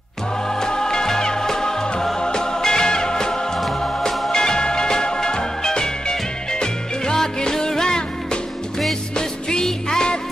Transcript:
Rocking around the Christmas tree at